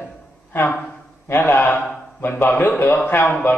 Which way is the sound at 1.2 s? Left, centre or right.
Left.